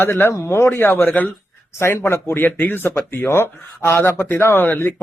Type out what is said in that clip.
அதுல மோடி அவர்கள் சைன் பண்ணக்கூடிய டீல்ஸ பத்தியும் அதை பத்தி தான் லீக்.